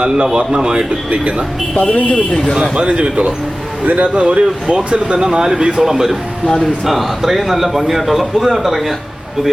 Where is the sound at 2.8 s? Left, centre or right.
Right.